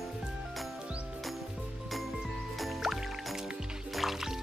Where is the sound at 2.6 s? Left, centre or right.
Centre.